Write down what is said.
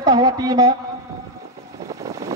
हुआ टीम।